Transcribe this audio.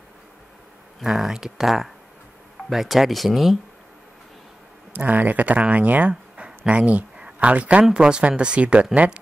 Nah, kita baca di sini. Nah, ada keterangannya. Nah, ini alihkan flosfantasy.net.